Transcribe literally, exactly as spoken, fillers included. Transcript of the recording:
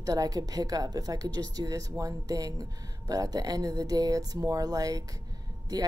that I could pick up if I could just do this one thing. But at the end of the day, it's more like the